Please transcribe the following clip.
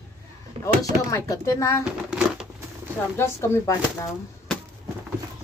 I wash all my container, so I'm just coming back now.